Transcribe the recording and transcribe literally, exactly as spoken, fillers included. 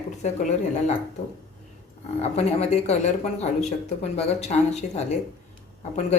फ्रूटचा colour ह्याला लागतो. आपण ह्यामध्ये कलर पण घालू शकतो, पण बघा छान असे झालेत. आपण.